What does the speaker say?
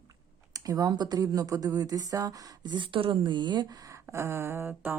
І вам потрібно подивитися зі сторони, там.